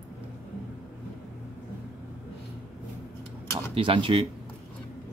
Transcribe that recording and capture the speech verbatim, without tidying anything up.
好，第三区。